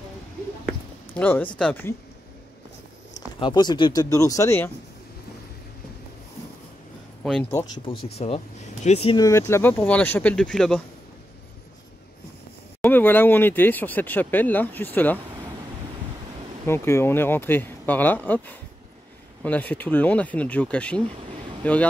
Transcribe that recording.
Ah ouais, c'était un puits. Après, c'est peut-être de l'eau salée, hein. Bon, il y a une porte, je sais pas où c'est que ça va. Je vais essayer de me mettre là-bas pour voir la chapelle depuis là-bas. Bon, ben voilà où on était, sur cette chapelle là, juste là. Donc on est rentré par là, hop. On a fait tout le long, on a fait notre géocaching. Et regardez.